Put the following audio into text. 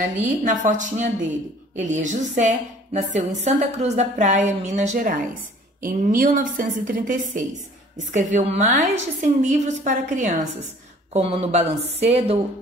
Ali na fotinha dele, Elias José nasceu em Santa Cruz da Praia, Minas Gerais, em 1936. Escreveu mais de 100 livros para crianças, como No Balancê do